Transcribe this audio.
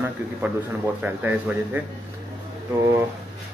क्योंकि प्रदूषण बहुत फैलता है इस वजह से। तो।